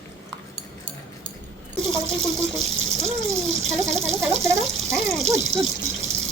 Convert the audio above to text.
Hello hello hello hello, ফেলে দাও। হ্যাঁ, গুড গুড।